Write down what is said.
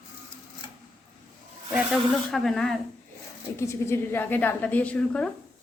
ও এতগুলো খাবে না, আর কিছু কিছু আগে ডালটা দিয়ে শুরু করো।